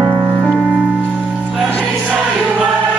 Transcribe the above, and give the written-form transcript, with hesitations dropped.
Let me tell you what.